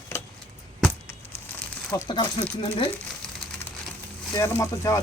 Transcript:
కొత్త కలెక్షన్ వచ్చిందండి. చీరలు మొత్తం చాలా.